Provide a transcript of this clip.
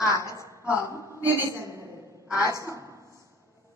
आज हम रिवीजन करेंगे। आज हम।